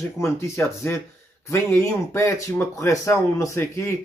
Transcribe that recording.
Com uma notícia a dizer que vem aí um patch, uma correção, não sei o quê.